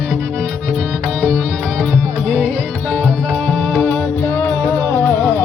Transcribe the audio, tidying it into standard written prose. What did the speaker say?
येता जाता.